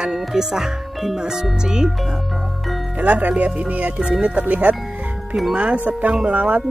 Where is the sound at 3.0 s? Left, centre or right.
Right.